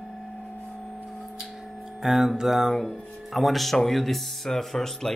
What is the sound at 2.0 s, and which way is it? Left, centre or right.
Speech, centre.